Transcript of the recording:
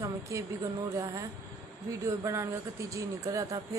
में के बिघन हो रहा है, वीडियो बनाने का कति जी नहीं कर रहा था। फिर।